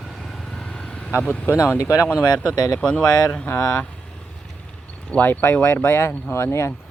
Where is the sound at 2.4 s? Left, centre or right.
Left.